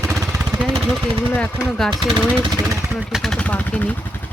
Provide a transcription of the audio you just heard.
যাই হোক, এগুলো এখনও গাছে রয়েছে, এখনও ঠিকমতো পাকেনি।